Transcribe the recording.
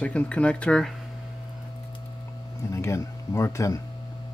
Second connector, and again, more tin.